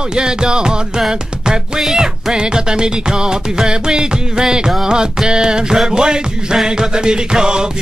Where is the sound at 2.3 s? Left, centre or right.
Right.